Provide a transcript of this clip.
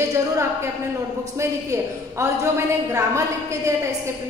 जरूर आपके अपने नोटबुक्स में लिखिए। और जो मैंने ग्रामर लिख के दिया था इसके।